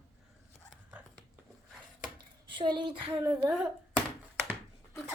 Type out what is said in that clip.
Şöyle bir tane daha. Bir